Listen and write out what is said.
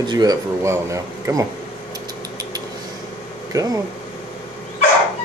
You up for a while now. Come on. Come on.